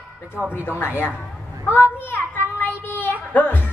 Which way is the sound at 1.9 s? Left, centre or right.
Left.